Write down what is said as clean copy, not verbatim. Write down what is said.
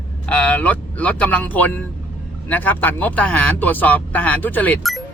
ลดกำลังพล นะครับ ตัดงบทหารตรวจสอบทหารทุจริต